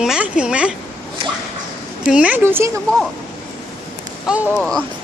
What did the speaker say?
ถึงไหมถึงไหม ถึงไหมดูซิกระโบ โอ้